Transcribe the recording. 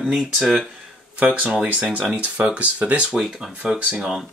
Need to focus on all these things. I need to focus for this week. I'm focusing on